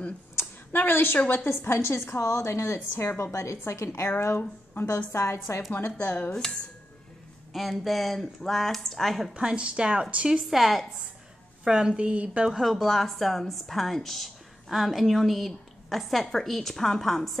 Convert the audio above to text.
Not really sure what this punch is called. I know that's terrible, but it's like an arrow on both sides, so I have one of those. And then last, I have punched out two sets from the Boho Blossoms punch, and you'll need a set for each pom-pom.